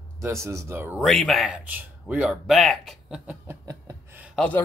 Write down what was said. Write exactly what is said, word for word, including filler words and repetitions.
This is the rematch. We are back. How's